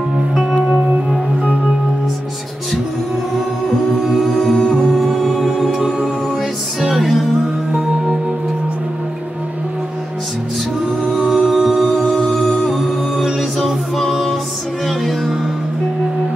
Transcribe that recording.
C'est tout et c'est rien. C'est tout, les enfants, ce n'est rien.